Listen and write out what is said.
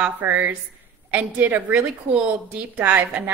Offers and did a really cool deep dive